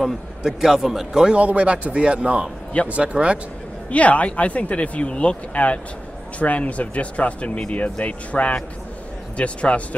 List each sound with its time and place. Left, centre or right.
0.0 s a man's voice: centre
1.4 s a man's voice: right
3.9 s speech: left